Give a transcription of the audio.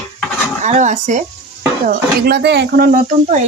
আরও আছে, তো এগুলাতে এখনো নতুন, তো।